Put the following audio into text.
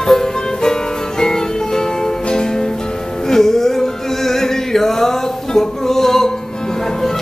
Um dia à tua procura.